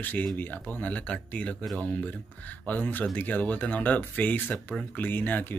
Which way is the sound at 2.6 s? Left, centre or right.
Left.